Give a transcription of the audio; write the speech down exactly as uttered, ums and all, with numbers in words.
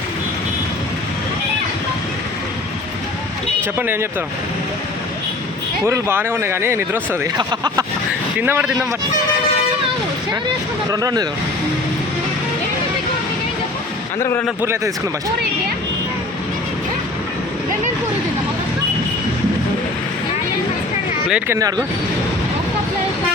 చెప్పండి, ఏం చెప్తారు? పూరీలు బాగానే ఉన్నాయి కానీ నిద్ర వస్తుంది. తిందామంటే తిందాం బట్ రెండు రెండు తిందాం. అందరం రెండు రెండు పూరీలు అయితే తీసుకుందాం ఫస్ట్. ప్లేట్కి ఎన్ని అడుగు?